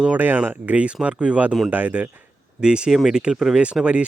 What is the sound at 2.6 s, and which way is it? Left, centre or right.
Speech, right.